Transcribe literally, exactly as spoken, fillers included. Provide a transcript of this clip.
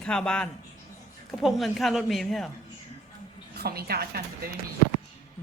ค่าบ้าน ก็พกเงินค่ารถเมล์ไม่ใช่เหรอ เขามีการ์ดกันแต่ไม่มี